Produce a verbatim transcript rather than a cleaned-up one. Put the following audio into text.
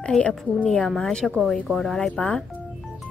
အဲ့အဖူးနေရာမှာရှက်ကော်ကြီးကော်သွားလိုက်ပါ။